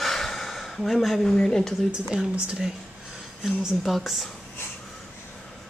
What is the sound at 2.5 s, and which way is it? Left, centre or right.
A woman's voice, centre.